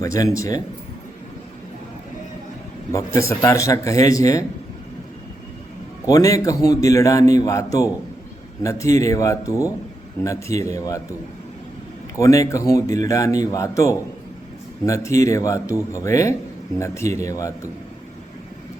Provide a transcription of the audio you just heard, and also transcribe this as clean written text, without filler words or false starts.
ભજન છે. ભક્ત સતારશા કહે છે, કોને કહું દિલડાની વાતો, નથી રહેવાતું, નથી રહેવાતું. કોને કહું દિલડાની વાતો, નથી રહેવાતું, હવે નથી રહેવાતું.